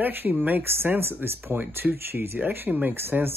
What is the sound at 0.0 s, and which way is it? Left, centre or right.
Speech, right.